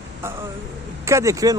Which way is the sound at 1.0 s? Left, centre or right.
Centre.